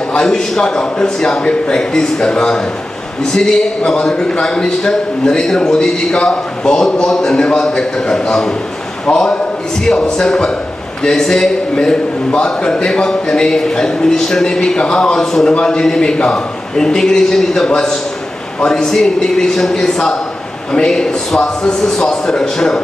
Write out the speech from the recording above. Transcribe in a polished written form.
आयुष का डॉक्टर्स यहाँ पे प्रैक्टिस कर रहा है। इसीलिए मैं honourable prime minister Narendra Modi ji का बहुत बहुत धन्यवाद व्यक्त करता हूँ। और इसी अवसर पर जैसे मैं बात करते वक्त यानी हेल्थ मिनिस्टर ने भी कहा और सोनोवाल जी ने भी कहा, integration is the must. और इसी इंटीग्रेशन के साथ हमें स्वास्थ्य से स्वास्थ्य रक्षण।